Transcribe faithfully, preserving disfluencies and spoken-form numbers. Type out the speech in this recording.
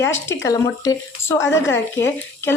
Gastric ಅಲ್ಲ ಮೊಟ್ಟೆ. So ಅದಕ್ಕೆ.